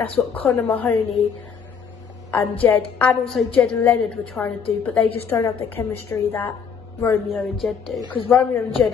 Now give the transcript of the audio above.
That's what Connor Mahoney and Jed, and also Jed and Leonard were trying to do, but they just don't have the chemistry that Romeo and Jed do. Because Romeo and Jed